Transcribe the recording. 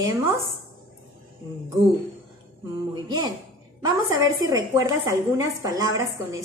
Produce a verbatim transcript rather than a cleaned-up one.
Leemos gu. Muy bien. Vamos a ver si recuerdas algunas palabras con